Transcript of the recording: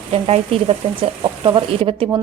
2025 October 23.